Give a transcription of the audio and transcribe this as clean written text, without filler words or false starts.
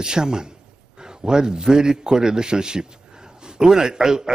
Chairman, we had very cordial relationship. When I